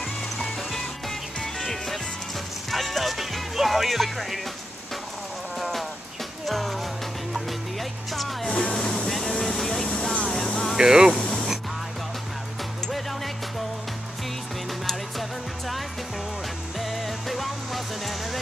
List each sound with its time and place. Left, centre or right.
1.4 s music: centre
6.4 s music: centre
8.1 s music: centre
8.7 s music: left
9.1 s vehicle: centre
10.0 s vehicle: centre
10.8 s speech: centre
11.1 s music: left
16.8 s music: centre